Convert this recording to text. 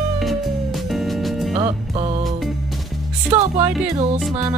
Uh-oh. Stop our diddles, Nana.